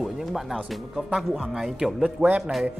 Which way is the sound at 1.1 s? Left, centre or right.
Centre.